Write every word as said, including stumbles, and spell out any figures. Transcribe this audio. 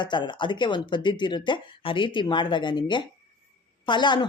ಥರ ಅದಕ್ಕೆ ಒಂದು ಪದ್ಧತಿ ಇರುತ್ತೆ. ಆ ರೀತಿ ಮಾಡಿದಾಗ ನಿಮಗೆ ಫಲನೂ.